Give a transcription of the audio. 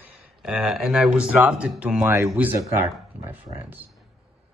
And I was drafted to my Visa card, my friends.